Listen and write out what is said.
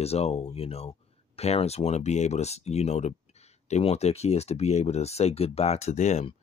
Old, you know. Parents want to be able to, you know, they want their kids to be able to say goodbye to them.